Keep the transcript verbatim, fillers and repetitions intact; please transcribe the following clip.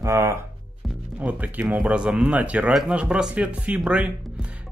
А, вот таким образом натирать наш браслет фиброй.